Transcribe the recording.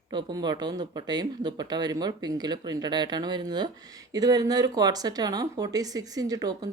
ടോപ്പും ബോട്ടവും ദുപ്പട്ടയും. ദുപ്പട്ട വരുമ്പോൾ പിങ്കിൽ പ്രിന്റഡ് ആയിട്ടാണ് വരുന്നത്. ഇത് വരുന്ന ഒരു കോഡ് സെറ്റാണ്. 46 ഇഞ്ച് ടോപ്പും.